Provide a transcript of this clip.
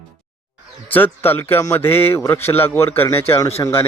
जत तालुक्यामध्ये वृक्ष लागवड करण्याच्या अनुषंगाने.